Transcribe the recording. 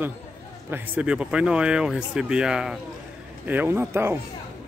Para receber o Papai Noel, receber o Natal.